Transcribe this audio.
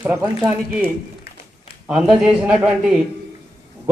ప్రపంచానికి అందజేసినటువంటి.